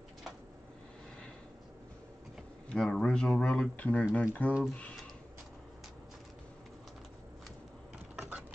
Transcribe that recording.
Got a Rizzo relic, 299 Cubs.